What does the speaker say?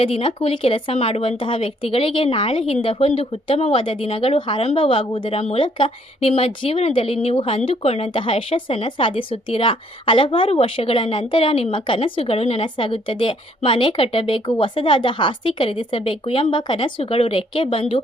ದಿನ ಕೂಲಿ ಕೆಲಸ ಮಾಡುವಂತಹ ವ್ಯಕ್ತಿಗಳಿಗೆ ನಾಳೆಯಿಂದ ಒಂದು ಉತ್ತಮವಾದ ದಿನಗಳು ಆರಂಭವಾಗುವುದರ ಮೂಲಕ ನಿಮ್ಮ ಜೀವನದಲ್ಲಿ ನೀವು ಅಂದುಕೊಂಡಂತಹ ಯಶಸ್ಸನ್ನು ಸಾಧಿಸುತ್ತೀರಾ. ಹಲವಾರು ವರ್ಷಗಳ ನಂತರ ನಿಮ್ಮ ಕನಸುಗಳು ನನಸಾಗುತ್ತದೆ. ಮನೆ ಕಟ್ಟಬೇಕು, ಹೊಸದಾದ ಆಸ್ತಿ ಖರೀದಿಸಬೇಕು ಎಂಬ ಕನಸುಗಳು ರೆಕ್ಕೆ ಬಂದು.